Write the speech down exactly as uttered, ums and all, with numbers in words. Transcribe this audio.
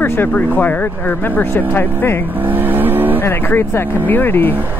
Membership required, or membership type thing, and it creates that community.